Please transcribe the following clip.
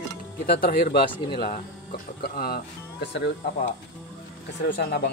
Kita terakhir bahas inilah keseriusan Abang.